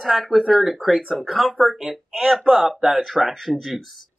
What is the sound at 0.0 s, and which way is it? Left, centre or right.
Speech, centre.